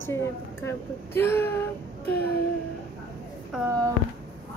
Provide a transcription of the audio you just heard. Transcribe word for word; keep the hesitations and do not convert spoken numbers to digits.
Um.